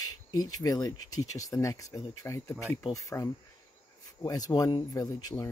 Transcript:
Each village teaches the next village, right? The people from, as one village learns.